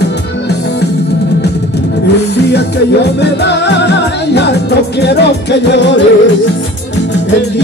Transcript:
El día que yo me vaya, no quiero que llores. El